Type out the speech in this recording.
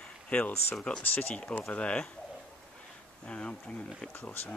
Hills. So we've got the city over there. I'm bringing it a bit closer.